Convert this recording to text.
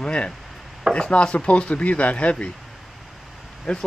Man, it's not supposed to be that heavy. It's